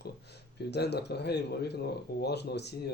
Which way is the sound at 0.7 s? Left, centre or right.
Left.